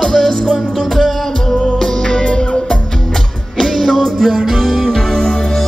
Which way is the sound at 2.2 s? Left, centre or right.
Left.